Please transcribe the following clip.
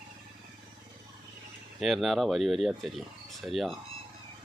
நேர் நேராக வரி வரியாக தெரியும். சரியா?